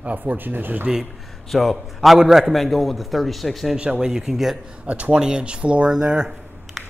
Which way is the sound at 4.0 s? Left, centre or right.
Centre.